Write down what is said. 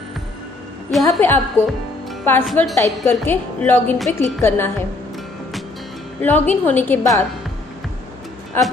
यहाँ पे आपको पासवर्ड टाइप करके लॉगिन पे क्लिक करना है। लॉगिन होने के बाद आप।